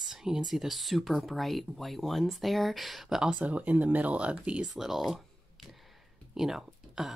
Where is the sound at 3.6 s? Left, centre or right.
Right.